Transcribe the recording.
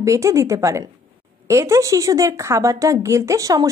বেটে দিতে পারেন। এতে শিশুদের খাবারটা গিলতে সমস্যা।